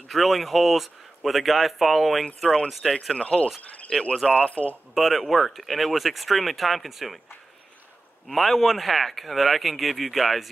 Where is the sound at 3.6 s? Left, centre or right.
Left.